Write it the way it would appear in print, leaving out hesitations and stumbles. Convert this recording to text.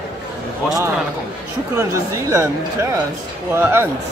وشكرا لكم. شكرا جزيلا، ممتاز. وأنت؟